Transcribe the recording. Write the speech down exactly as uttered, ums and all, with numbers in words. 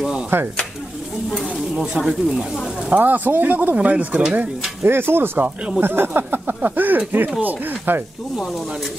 はい。もう喋るうまい。ああ、そんなこともないですけどね。えー、そうですか。いや、もう巷で。今日も、はい。今日もあの何。